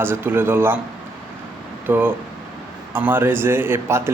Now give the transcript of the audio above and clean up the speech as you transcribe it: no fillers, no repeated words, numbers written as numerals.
মাঝে তুলে ধরলাম। তো আমার এই যে এই পাতিল।